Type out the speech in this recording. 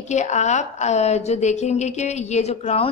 कि आप जो देखेंगे कि ये जो क्राउन।